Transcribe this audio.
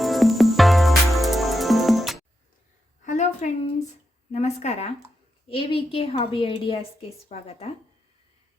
Hello friends, ನಮಸ್ಕಾರ. AVK hobby ಐಡಿಯಾಸ್ಗೆ ಸ್ವಾಗತ.